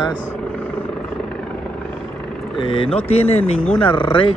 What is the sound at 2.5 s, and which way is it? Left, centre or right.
Speech, centre.